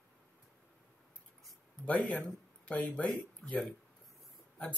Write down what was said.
By n pi by L. And